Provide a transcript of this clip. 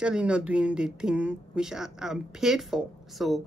Certainly not doing the thing which I'm paid for. So.